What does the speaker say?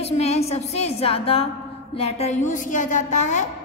में सबसे ज़्यादा लेटर यूज़ किया जाता है।